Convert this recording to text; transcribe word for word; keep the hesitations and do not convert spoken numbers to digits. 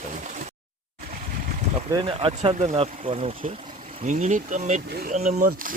આપણે એને આચ્છાદન આપવાનું છે. રીંગણી, ટમેટી અને મરચી.